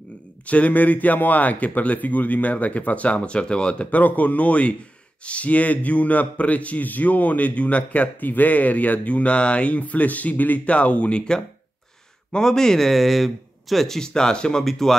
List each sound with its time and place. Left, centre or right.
0.5 s speech: left
3.9 s a man's voice: left; by 15.0 s centre